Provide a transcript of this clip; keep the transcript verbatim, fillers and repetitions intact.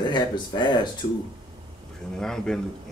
It happens fast too. You feel me? I've been.